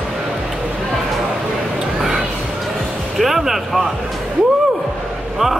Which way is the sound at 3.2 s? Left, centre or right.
Centre.